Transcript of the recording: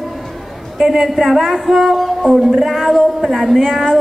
En el trabajo honrado, planeado.